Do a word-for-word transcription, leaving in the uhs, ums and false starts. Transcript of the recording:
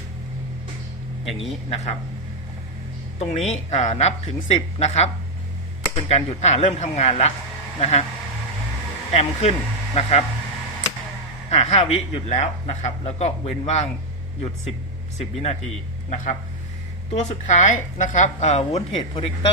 อย่างนี้นะครับ ตรงนี้อ่านับถึง สิบ นะครับ เป็นการหยุดอ่าเริ่มทำงานละนะฮะ แอมป์ขึ้นนะครับ อ่าห้าวิหยุดแล้วนะครับ แล้วก็เว้นว่างหยุด สิบ สิบ วินาทีนะครับ ตัวสุดท้ายนะครับเอ่อ voltage protector.